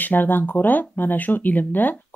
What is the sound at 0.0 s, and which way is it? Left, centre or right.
Speech, left.